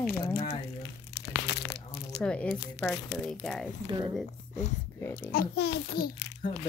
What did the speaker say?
Anaya. And then I don't know what So it is sparkly, guys, but it's pretty.